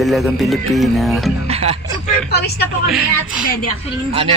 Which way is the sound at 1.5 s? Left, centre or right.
Centre.